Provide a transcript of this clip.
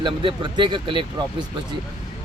जिल्ह्यामध्ये प्रत्येक कलेक्टर ऑफिसपाशी.